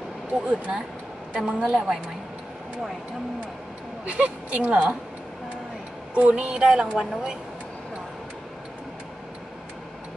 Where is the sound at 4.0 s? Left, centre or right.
Right.